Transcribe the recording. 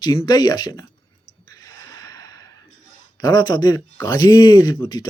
চিন্তাই আসে না। তারা তাদের কাজের প্রতি।